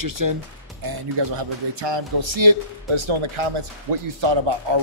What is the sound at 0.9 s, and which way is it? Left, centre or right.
Speech, right.